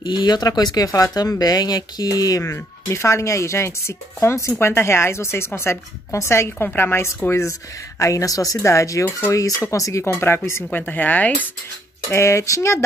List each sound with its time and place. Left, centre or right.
0.0 s speech: left
2.4 s speech: left
6.6 s speech: left
8.0 s a woman's voice: left
10.2 s speech: left
12.1 s a woman's voice: left